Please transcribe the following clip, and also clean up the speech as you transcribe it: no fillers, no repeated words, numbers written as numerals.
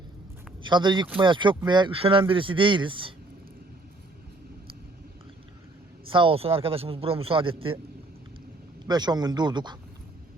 Çadır yıkmaya, sökmeye üşenen birisi değiliz. Sağ olsun arkadaşımız bura müsaade etti. 5-10 gün durduk.